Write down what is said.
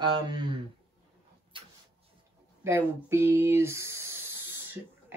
There will be.